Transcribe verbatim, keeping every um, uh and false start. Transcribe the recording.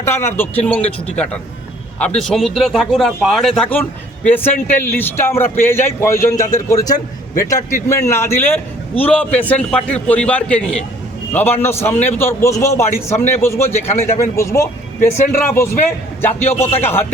কাটান আর দক্ষিণবঙ্গে ছুটি কাটান, আপনি সমুদ্রে থাকুন আর পাহাড়ে থাকুন, পেশেন্টের লিস্টটা আমরা পেয়ে যাই, পয়জন যাদের করেছেন। বেটার ট্রিটমেন্ট না দিলে পুরো পেশেন্ট পার্টির পরিবারকে নিয়ে নবান্ন সামনে বসবো, বাড়ির সামনে বসবো, যেখানে যাবেন বসবো, পেশেন্টরা বসবে, জাতীয় পতাকা হাতে।